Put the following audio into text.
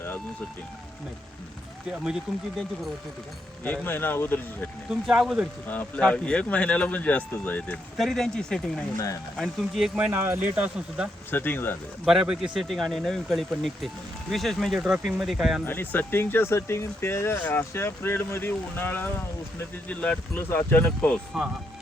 अजून सेटिंग नाही. ते म्हणजे तुमची त्यांची बरोबर होती का? एक महिना अगोदरची छाटणी. तुमच्या अगोदरची छाटणी. आपल्या एक महिन्याला पण जास्तच आहे ते. तरी त्यांची सेटिंग नाही. नाही नाही. आणि तुमची एक महिना लेट असून सुद्धा सेटिंग झालं. बऱ्यापैकी सेटिंग आणि नवीन कळी पण निघते. विशेष म्हणजे ड्रॉपिंग मध्ये काय अंदाज? आणि सेटिंगच्या सेटिंग त्या अशा पिरियड मध्ये उन्हाळा, उष्णतेची लाट प्लस अचानक पाऊस. हा हा.